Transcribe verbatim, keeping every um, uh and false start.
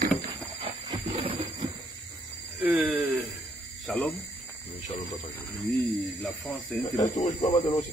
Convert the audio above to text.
Euh, shalom. Oui, shalom, papa. Oui, la France est un Est-ce que je peux avoir de l'eau?